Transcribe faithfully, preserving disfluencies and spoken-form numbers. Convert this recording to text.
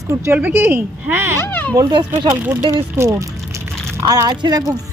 Biscuit চলবে কি? হ্যাঁ। বল্টু special good day biscuit. আর আছে দেখো।